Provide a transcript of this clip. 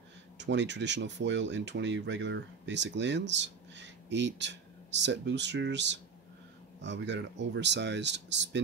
20 traditional foil and 20 regular basic lands, 8 set boosters. We got an oversized spin.